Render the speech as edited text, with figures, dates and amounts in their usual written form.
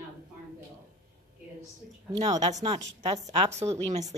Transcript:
Now the Farm Bill is. No, that's not, that's absolutely misleading.